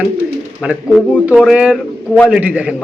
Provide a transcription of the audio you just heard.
মানে কবুতরের কোয়ালিটি দেখেন।